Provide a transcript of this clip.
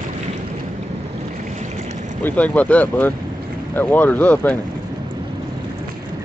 What do you think about that, bud? That water's up, ain't it?